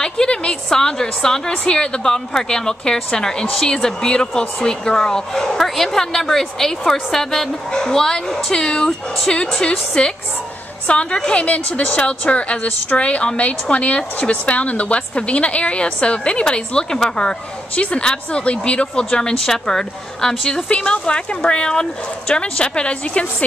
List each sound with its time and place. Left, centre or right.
0.0 s a woman's voice: left
11.4 s a woman's voice: left